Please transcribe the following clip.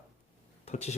터치.